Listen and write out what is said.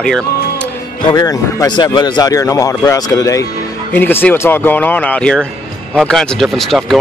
Here, over here in my set brothers out here in Omaha, Nebraska today, and you can see what's all going on out here. All kinds of different stuff going.